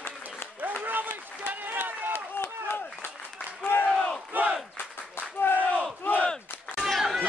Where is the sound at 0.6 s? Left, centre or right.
Right.